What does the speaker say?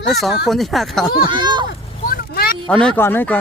ได้สองคนที่หน้าขาว เอาเนยก่อนเนยก่อน